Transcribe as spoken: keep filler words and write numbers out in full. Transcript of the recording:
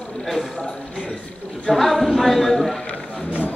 Wir haben einen.